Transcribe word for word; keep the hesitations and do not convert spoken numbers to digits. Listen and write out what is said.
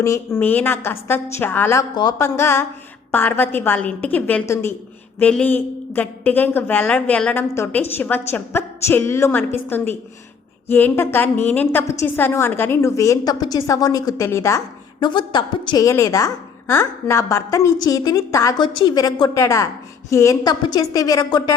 మీనా కాస్త చాలా కోపంగా పార్వతి వాళ్ళ ఇంటికి వెళ్తుంది. వెళ్ళి గట్టిగా ఇంక వెళ్ళ వెళ్ళడంతో శివ చెంప చెల్లు అనిపిస్తుంది. ఏంటక్క నేనేం తప్పు చేశాను అనగానే, నువ్వేం తప్పు చేసావో నీకు తెలీదా? నువ్వు తప్పు చేయలేదా? నా భర్త నీ చేతిని తాగొచ్చి విరగ్గొట్టాడా? ఏం తప్పు చేస్తే విరగ్గొట్టాడు?